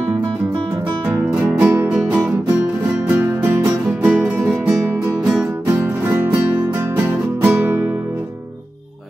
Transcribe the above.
(no speech)